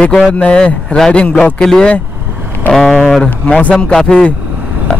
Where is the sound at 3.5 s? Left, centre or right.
Left.